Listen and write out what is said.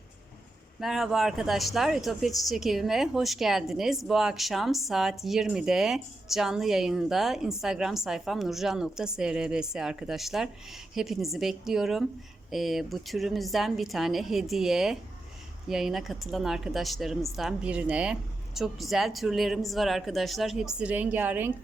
Merhaba arkadaşlar, Ütopya Çiçek Evime hoş geldiniz. Bu akşam saat 20'de canlı yayında Instagram sayfam nurcan.srbs arkadaşlar. Hepinizi bekliyorum. Bu türümüzden bir tane hediye yayına katılan arkadaşlarımızdan birine. Çok güzel türlerimiz var arkadaşlar. Hepsi rengarenk.